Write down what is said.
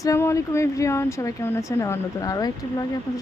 আসসালামু আলাইকুম এভরিওয়ান, সবাই কেমন আছেন? আমার নতুন আরও একটি ব্লগে আপনাদের।